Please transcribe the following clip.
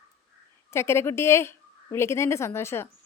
ചക്കരക്കുട്ടിയെ വിളിക്കുന്നതിന്റെ സന്തോഷമാണ്.